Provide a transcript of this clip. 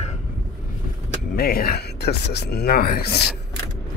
Man, this is nice.